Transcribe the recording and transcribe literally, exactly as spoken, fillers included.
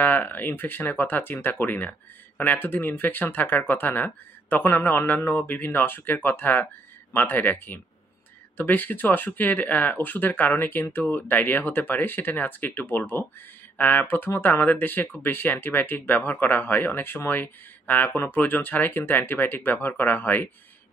ইনফেকশনের কথা চিন্তা করি না, কারণ এতদিন ইনফেকশন থাকার কথা না। তখন আমরা অন্যান্য বিভিন্ন অসুখের কথা মাথায় রাখি। তো বেশ কিছু অসুখের ওষুধের কারণে কিন্তু ডায়রিয়া হতে পারে, সেটা নিয়ে আজকে একটু বলবো। প্রথমত আমাদের দেশে খুব বেশি অ্যান্টিবায়োটিক ব্যবহার করা হয়। অনেক সময় কোনো প্রয়োজন ছাড়াই কিন্তু অ্যান্টিবায়োটিক ব্যবহার করা হয়।